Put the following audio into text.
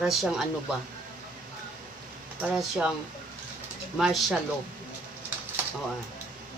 Para siyang ano ba? Para siyang marshmallow. Oo.